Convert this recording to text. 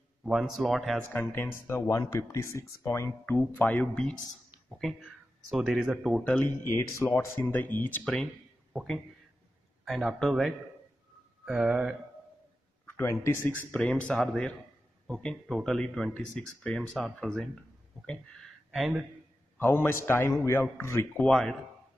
One slot has contains the 156.25 bits. Okay, so there is a totally 8 slots in the each frame. Okay, and after that 26 frames are there. Okay, totally 26 frames are present. Okay, and how much time we have to require?